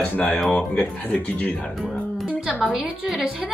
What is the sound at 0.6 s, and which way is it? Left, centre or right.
Speech, left.